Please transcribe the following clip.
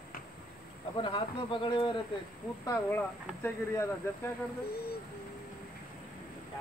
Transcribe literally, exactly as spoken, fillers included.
अपन हाथ में पकड़े हुए रहते, कूदता घोड़ा नीचे गिर जाता, जब क्या करते?